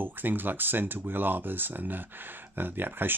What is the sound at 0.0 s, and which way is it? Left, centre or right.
Speech, right.